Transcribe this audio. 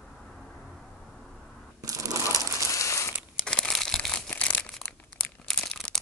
(no speech)